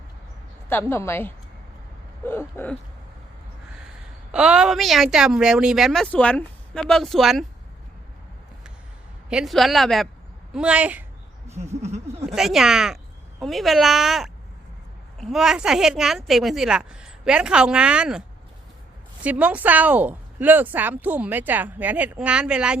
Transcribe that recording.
ตำทำไม โอ้ บ่มีหยังจ้ะ แล้วนี่แหวนมาสวน มาเบิ่งสวน เห็นสวนแล้วแบบเมื่อย มีแต่หญ้า บ่มีเวลา เพราะว่าสาเหตุงานเต็มจังซี่ล่ะ แหวนเข้างาน 10 โมงเช้า เลิก 3 ทุ่มแม่จ้ะ แหวนเฮ็ดงานเวลา